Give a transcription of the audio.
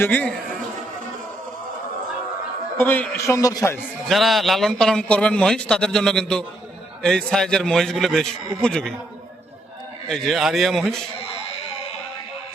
উপযোগী, খুবই সুন্দর সাইজ। যারা লালন পালন করবেন মহিষ, তাদের জন্য কিন্তু এই সাইজের মহিষগুলো বেশ উপযোগী। এই যে আরিয়া মহিষ।